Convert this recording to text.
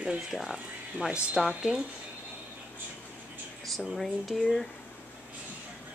We've got my stocking, some reindeer.